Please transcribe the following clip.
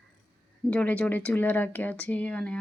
જોડે જોડે ચૂલા રાખ્યા છે અને.